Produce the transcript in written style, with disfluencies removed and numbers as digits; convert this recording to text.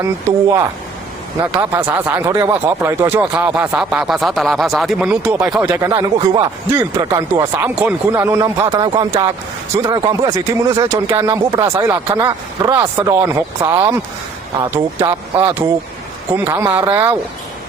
ตัว นะครับภาษาศาลเขาเรียกว่าขอปล่อยตัวชั่วคราวภาษาปากภาษาตลาดภาษาที่มนุษย์ทั่วไปเข้าใจกันได้นั่นก็คือว่ายื่นประกันตัว 3 คนคุณอานนท์นำพาทนายความจากศูนย์ทนายความเพื่อสิทธิมนุษยชนแกนนำผู้ปราศัยหลักคณะราษฎร 63ถูกจับถูกคุมขังมาแล้ว